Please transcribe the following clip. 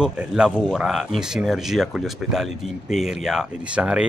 Lavora in sinergia con gli ospedali di Imperia e di Sanremo.